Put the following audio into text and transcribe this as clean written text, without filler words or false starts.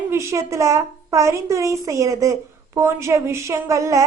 விஷயத்துல பரிந்துரை செய்யறது போன்ற விஷயங்கள்ல.